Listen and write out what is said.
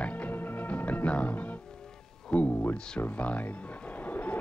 And now, who would survive?